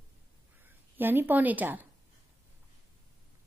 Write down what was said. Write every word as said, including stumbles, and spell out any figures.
यानी पौने चार।